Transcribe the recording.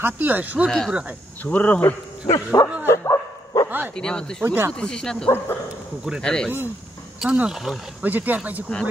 হাতি হয়, শুয়োর কি করে হয়? শুয়োরের হয়। হয়। তুই শুয়োর না তো? কুকুরে। আরে ওই যে টের পাইছে কুকুরে।